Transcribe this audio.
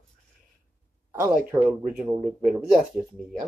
I liked her original look better, but that's just me. I